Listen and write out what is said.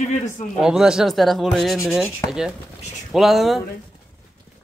Bersin. Obunachilarimiz taraf bo'lib endi men aka. Bo'ladimi?